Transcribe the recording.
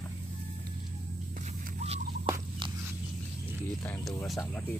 Hindi tayo tuwa sa makita.